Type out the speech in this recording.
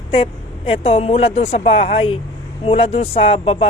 Ito mula dun sa bahay, mula dun sa baba.